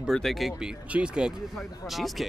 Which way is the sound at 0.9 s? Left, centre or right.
Centre.